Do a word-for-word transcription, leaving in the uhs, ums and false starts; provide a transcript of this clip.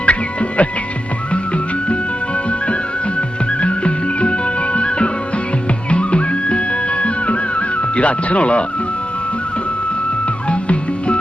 ഇത് അച്ഛനുള്ളതാ.